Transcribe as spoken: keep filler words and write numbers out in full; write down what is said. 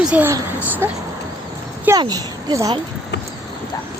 Güzel arkadaşlar. Yani güzel.